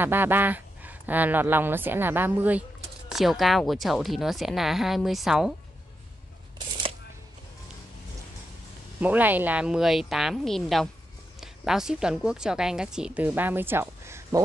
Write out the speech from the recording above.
33, lọt lòng nó sẽ là 30. Chiều cao của chậu thì nó sẽ là 26. Mẫu này là 18.000 đồng. Bao ship toàn quốc cho các anh các chị từ 30 chậu. Mẫu.